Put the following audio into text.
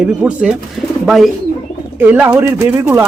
Baby ফুটছে। ভাই এই লাহোরির বেবিগুলো।